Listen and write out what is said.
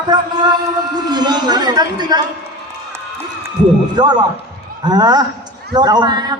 ปรบมือ ดีมากเลย ดีนะโหสุดยอดว่ะ เรา รถมา